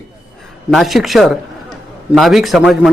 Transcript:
नाशिक शहर नाभिक समाज.